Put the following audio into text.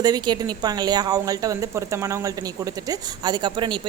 உதவி கேட்டு நிற்பாங்க இல்லையா, அவங்கள்ட்ட வந்து பொருத்தமானவங்கள்ட்ட நீ கொடுத்துட்டு அதுக்கப்புறம் நீ போய்.